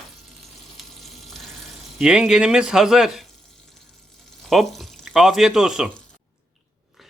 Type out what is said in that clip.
Yengenimiz hazır. Hop, afiyet olsun.